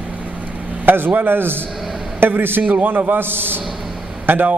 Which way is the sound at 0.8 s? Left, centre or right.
Right.